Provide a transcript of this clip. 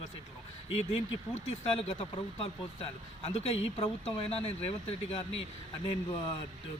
యూనివర్సిటీలో దీనికి పూర్తి స్థాయిలో గత ప్రభుత్వాలు పోస్తారు. అందుకే ఈ ప్రభుత్వం అయినా నేను రేవంత్ రెడ్డి గారిని నేను.